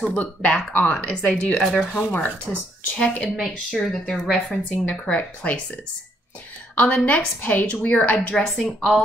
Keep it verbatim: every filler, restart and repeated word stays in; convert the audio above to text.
To look back on as they do other homework to check and make sure that they're referencing the correct places. On the next page, we are addressing all